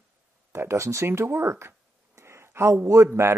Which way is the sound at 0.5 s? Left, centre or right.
Right.